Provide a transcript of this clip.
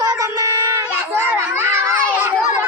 Yashodamma.